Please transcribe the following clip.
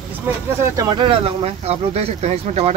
इसमें इतना सारा टमाटर डाला हूँ मैं, आप लोग देख सकते हैं इसमें टमाटर।